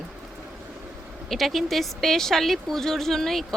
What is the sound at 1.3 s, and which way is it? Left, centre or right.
A woman's voice, centre.